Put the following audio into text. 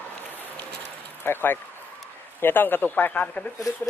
ค่อยๆอย่าต้องกระตุกปลายคานกระดึกกระดึกกระดึก